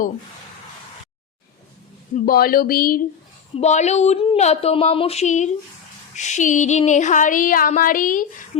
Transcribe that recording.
বলবীর বল উন্নত মম শির, শির নেহারি আমারি।